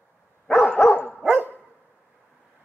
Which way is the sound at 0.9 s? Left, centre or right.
Left.